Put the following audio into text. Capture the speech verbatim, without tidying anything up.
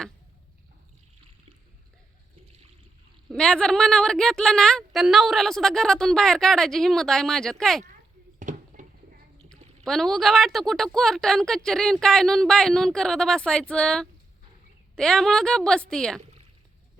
म्या जर मनावर घेतलं ना तर नवऱ्याला सुद्धा घरातून बाहेर काढायची हिंमत आहे माझ्यात काय. पण उगा वाटतं कुठं कोर्टन कचेरीन काय नून बाय नून करत बसायचं, त्यामुळं गप बसती या.